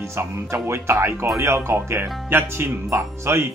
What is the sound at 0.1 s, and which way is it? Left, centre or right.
Speech, right.